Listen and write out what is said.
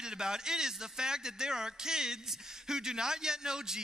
About. It is the fact that there are kids who do not yet know Jesus.